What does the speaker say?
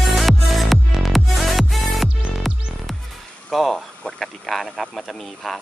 ก็กฎกติกานะครับมันจะมีพา